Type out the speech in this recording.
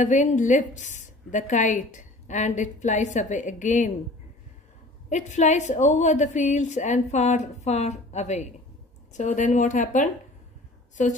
The wind lifts the kite and it flies away again. It flies over the fields and far, far away. So then what happened? So